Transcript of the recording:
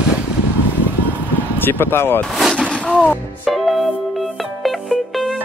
Типа того.